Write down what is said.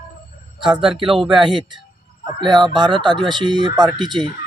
खासदारकीला उभे आहेत आपल्या भारत आदिवासी पार्टीचे.